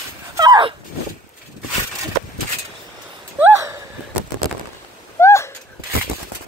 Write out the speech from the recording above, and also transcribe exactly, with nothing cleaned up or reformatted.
Ah! Ah! Ah!